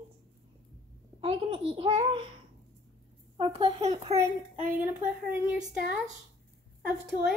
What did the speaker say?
Are you gonna eat her? Or put her in? Are you gonna put her in your stash of toys?